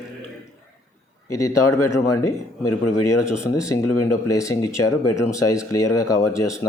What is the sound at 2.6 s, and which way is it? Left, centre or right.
Speech, left.